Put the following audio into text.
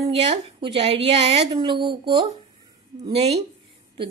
गया? कुछ आइडिया आया तुम लोगों को? नहीं? तो।